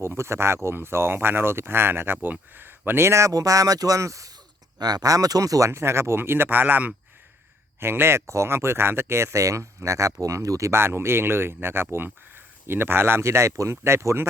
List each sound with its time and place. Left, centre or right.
0.0 s speech: right
4.8 s speech: right
10.7 s speech: right